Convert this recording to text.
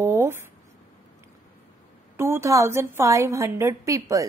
Of 2500 people.